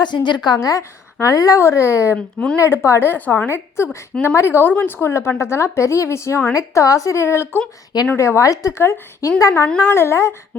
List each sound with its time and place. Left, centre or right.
0.0 s a woman's voice: left
0.7 s speech: left
1.5 s a woman's voice: left
2.1 s speech: centre
2.6 s a woman's voice: left
6.5 s a woman's voice: left
8.4 s a woman's voice: left
10.5 s a sound: left